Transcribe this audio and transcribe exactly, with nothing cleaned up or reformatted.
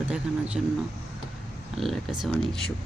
দেখানোর জন্য। আল্লাহর কাছে অনেক শুকর।